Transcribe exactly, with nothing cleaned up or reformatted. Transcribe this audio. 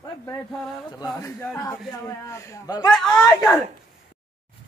ओए बैठा रहा सारी जाड़ी। ओए आ यार।